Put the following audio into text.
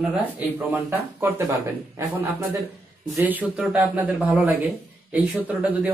আপনারা এই প্রমাণটা করতে পারবেন। এখন আপনাদের যে সূত্রটা আপনাদের ভালো লাগে, এই সূত্রটা যদি